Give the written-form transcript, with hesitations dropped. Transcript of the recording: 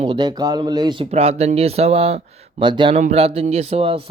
ఉదయకాలం లేచి ప్రార్థన చేసావా? మధ్యాహ్నం ప్రార్థన చేసావా?